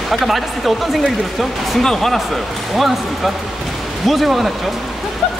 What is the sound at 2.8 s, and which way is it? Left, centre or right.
Speech, centre.